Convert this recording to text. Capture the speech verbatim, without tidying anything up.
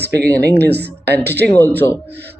Speaking in English and teaching also.